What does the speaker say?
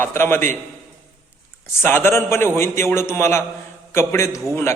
पात्रामध्ये साधारणपणे होईल तेवढं तुम्हाला कपडे धुवू नका.